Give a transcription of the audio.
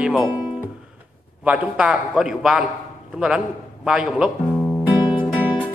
Dây 1. Và chúng ta cũng có điệu van, chúng ta đánh ba dây cùng lúc.